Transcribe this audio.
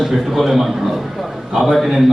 పెట్టుకోలేమంటున్నారు. కాబట్టి నేను.